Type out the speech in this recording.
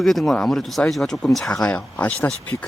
든 건 아무래도 사이즈가 조금 작아요. 아시다시피.